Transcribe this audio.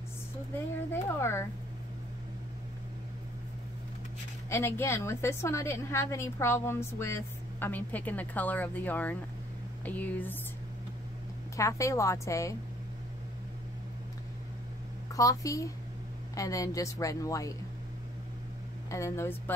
So there they are. And again, with this one, I didn't have any problems with, I mean, picking the color of the yarn. I used Cafe Latte, coffee, and then just red and white. And then those